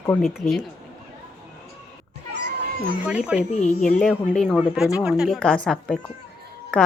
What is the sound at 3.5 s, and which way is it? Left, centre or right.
Speech, left.